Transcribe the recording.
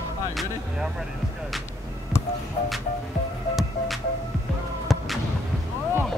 All right, ready? Yeah, I'm ready. Let's go.